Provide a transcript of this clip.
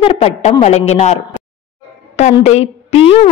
பட்டம் வழங்கினார். தந்தை பியோ.